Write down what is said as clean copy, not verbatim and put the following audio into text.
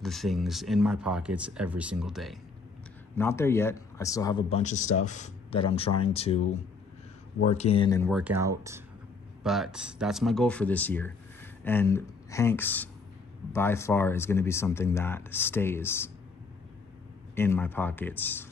The things in my pockets every single day. Not there yet. I still have a bunch of stuff that I'm trying to work in and work out, but that's my goal for this year. And Hanx by far is going to be something that stays in my pockets.